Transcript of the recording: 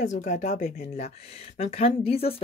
Sogar da beim Händler. Man kann dieses